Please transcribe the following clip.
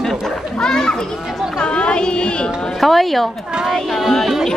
かわいいよ。かわいい。